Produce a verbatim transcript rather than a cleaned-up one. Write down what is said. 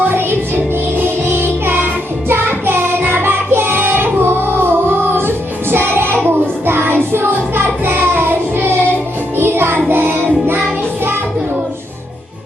I przypnij lilijkę, czapkę na bakier włóż. W szeregu stań wśród harcerzy i razem z nami w świat rusz.